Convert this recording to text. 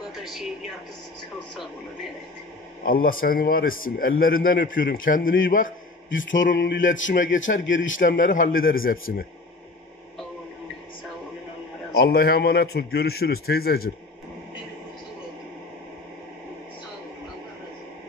Kadar şey yaptı. Çok sağ olun, evet. Allah seni var etsin. Ellerinden öpüyorum. Kendine iyi bak. Biz torununla iletişime geçer, geri işlemleri hallederiz hepsini. Sağ olun, sağ olun, Allah razı olsun. Allah'a emanet ol. Görüşürüz teyzeciğim. Ben mutlu oldum. Sağ olun, Allah razı olsun.